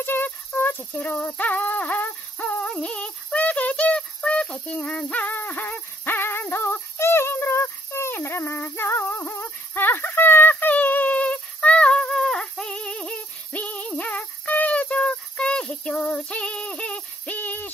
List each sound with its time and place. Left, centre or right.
0.0 s a sound: left
2.6 s synthetic singing: centre
4.8 s music: left
17.4 s hoot: left